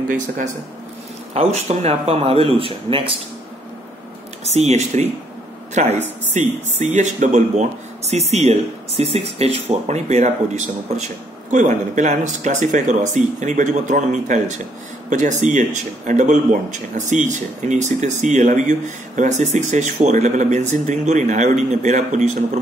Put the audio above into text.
કહી શકાશે. આવું જ તમને આપવામાં આવેલું છે. Next, CH3 thrice C CH double bond CCl C6H4, પણ એ પેરા પોઝિશન ઉપર છે. કોઈ વાંધો નહીં. પહેલા આનું ક્લાસિફાય કરો. આ સી, એની બાજુમાં ત્રણ મિથાઇલ છે, પછી આ CH છે, આ ડબલ બોન્ડ છે, આ સી છે, એની રીતે સીએલ આવી ગયું. હવે આ C6H4 એટલે પેલા બેન્ઝિન રિંગ દોરીને આયોડિનને પેરા પોઝિશન ઉપર.